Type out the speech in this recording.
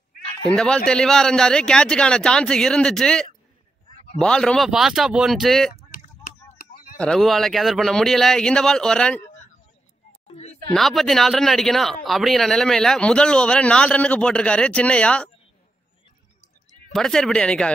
இந்த பால் தெளிவாக இருந்தாரு, கேட்சுக்கான சான்ஸ் இருந்துச்சு. பால் ரொம்ப ஃபாஸ்ட்டாக போணுச்சு, ரகுவால கேதர் பண்ண முடியல. இந்த பால் ஒரு ரன். 44 ரன் அடிக்கணும் அப்படிங்கிற நிலைமையில முதல் ஓவரை 4 ரன்னுக்கு போட்டிருக்காரு சின்னையா வடசேரிப்பட்டி அணிக்காக.